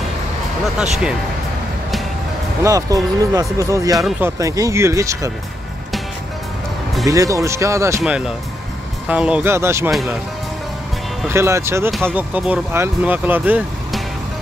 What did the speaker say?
Mana Toshkent. Mana avtobusimiz nasib bo'lsa hozir yarim soatdan keyin yo'lga chiqadi. Bilet olishga adashmanglar. Tanlovga adashmanglar. Bir xil aytishadi, Qozoqqa borib nima qiladi?